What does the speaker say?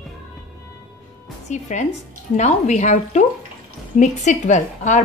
See friends, now we have to mix it well. Our